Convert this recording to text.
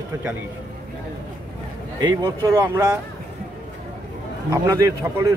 চালিয়েছি। এই বছরও আমরা আপনাদের সকলের।